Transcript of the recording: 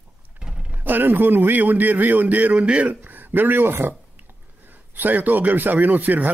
أنا نكون فيه وندير فيه وندير وندير. قالوا لي واخا. صيفطوه، قالوا صافي نوض سير بحال.